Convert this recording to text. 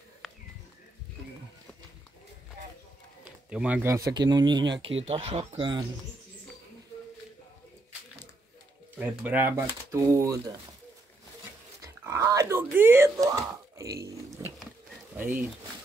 Tem uma gansa aqui no ninho aqui, tá chocando. É braba toda. Ai, meu dedo! Aí.